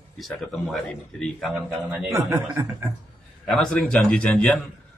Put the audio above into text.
Bisa ketemu hari ini. Jadi kangen-kangenannya hilang ya, Mas. Karena sering janji-janjian.